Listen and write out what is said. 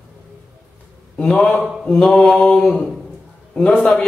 No está bien.